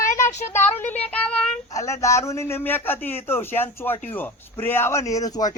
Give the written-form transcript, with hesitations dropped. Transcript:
નાખશો દારૂ ની મેકાવણ. એટલે દારૂ ની મેં હતી, એ તો શ્યાન ચોટ્યો સ્પ્રે આવે ને એ ચોટ્યો.